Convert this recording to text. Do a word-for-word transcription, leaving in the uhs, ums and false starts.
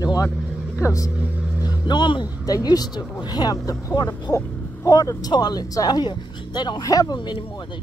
Order, because normally they used to have the porta, porta toilets out here. They don't have them anymore. They